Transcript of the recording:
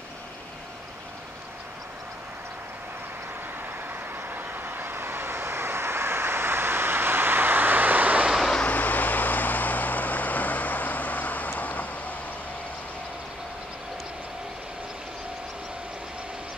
(no speech)